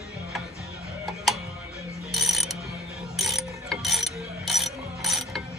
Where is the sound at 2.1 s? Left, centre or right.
Centre.